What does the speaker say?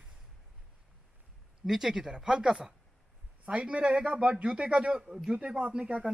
नीचे की तरफ हल्का सा साइड में रहेगा, बट जूते को आपने क्या करना।